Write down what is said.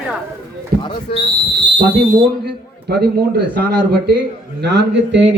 13 Sanarpatti, 4 Theni.